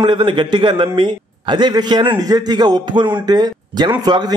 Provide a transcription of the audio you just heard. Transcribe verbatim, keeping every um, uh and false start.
లేదని గట్టిగా నమ్మి అదే విషయాన్ని నిజాయితీగా ఒప్పుకుని ఉంటే జనం స్వాగతించారు.